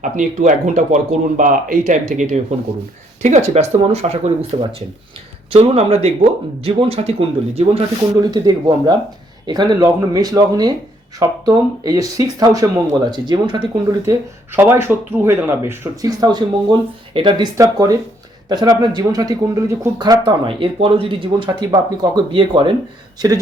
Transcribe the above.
আপনি একটু 1 ঘন্টা পর করুন বা এই টাইম থেকে এই টাইমে ফোন করুন, ঠিক আছে? ব্যস্ত মানুষ, আশা করি বুঝতে পারছেন। চলুন আমরা দেখব জীবনসাথী কুণ্ডলী। জীবনসাথী কুণ্ডলীতে দেখব আমরা এখানে লগ্ন মেষ লগ্নে সপ্তম, এই যে সিক্সথ হাউসে মঙ্গল আছে। জীবনসাথী কুণ্ডলীতে সবাই শত্রু হয়ে দাঁড়াবে। সিক্সথ হাউসে মঙ্গল এটা ডিস্টার্ব করে। তাছাড়া আপনার জীবনসাথী কুণ্ডলী যে খুব খারাপ তা নয়, এরপরও যদি জীবনসাথী বা আপনি কাউকে বিয়ে করেন সেটা।